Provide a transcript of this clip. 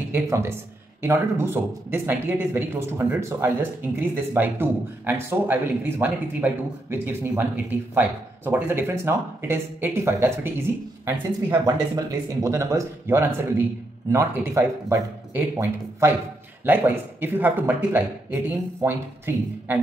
8 from this. In order to do so, this 98 is very close to 100, so I'll just increase this by 2, and so I will increase 183 by 2, which gives me 185. So what is the difference now? It is 85. That's pretty easy. And since we have one decimal place in both the numbers, your answer will be not 85 but 8.5. Likewise, if you have to multiply 18.3 and